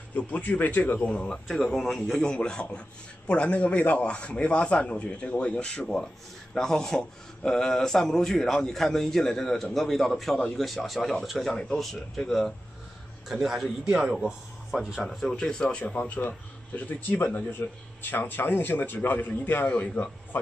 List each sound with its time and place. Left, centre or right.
0.1 s speech: left
1.0 s a man's voice: centre
15.0 s a man's voice: centre
15.8 s speech: left